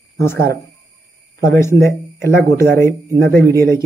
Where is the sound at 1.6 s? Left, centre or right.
Centre.